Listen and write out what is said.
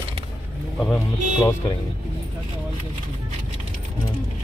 अब हम क्रॉस करेंगे।